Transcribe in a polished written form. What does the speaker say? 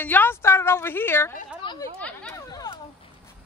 Y'all started over here. I don't know.